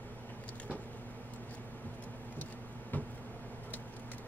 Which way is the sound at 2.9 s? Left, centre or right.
Left.